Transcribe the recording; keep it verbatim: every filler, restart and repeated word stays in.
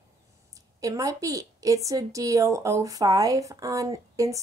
It might be It's a Deal oh five on Instagram.